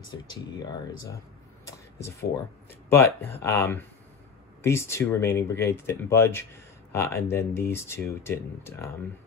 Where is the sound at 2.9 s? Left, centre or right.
Centre.